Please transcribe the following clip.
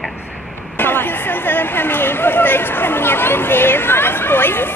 O Rio Santana pra mim é importante pra mim aprender várias coisas.